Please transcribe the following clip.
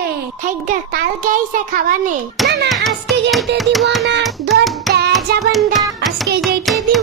থাইগা, কালকে আইসা খাবানে। না না, আজকে যাইতে দিব না। দৌড় যাবান গা। আজকে যাইতে দিব।